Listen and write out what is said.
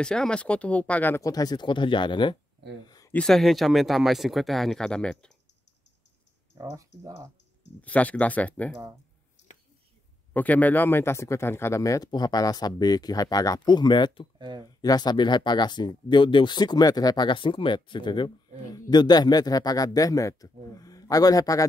Assim, ah, mas quanto eu vou pagar na conta receita, conta diária, né? É. E se a gente aumentar mais R$ 50 em cada metro? Eu acho que dá. Você acha que dá certo, né? Dá. Porque é melhor aumentar R$ 50 em cada metro, pro rapaz lá saber que vai pagar por metro. É. Ele vai saber, ele vai pagar assim, deu 5 metros, ele vai pagar 5 metros, você entendeu? É. Deu 10 metros, ele vai pagar 10 metros. É. Agora ele vai pagar